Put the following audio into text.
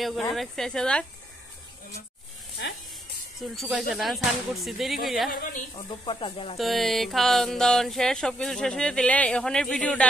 করে রাখছি। আচ্ছা যাক, চুল শুকাইছে না, স্নান করছি দেরি কইরা। তো এই খাওয়ান দাওয়ান শেষ, সবকিছু শেষ হয়ে দিলে এখনের ভিডিওটা।